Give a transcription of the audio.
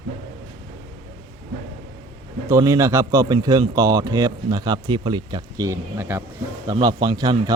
ตัวนี้นะครับก็เป็นเครื่องกอเทปนะครับที่ผลิตจากจีนนะครับสำหรับฟังก์ชันครับ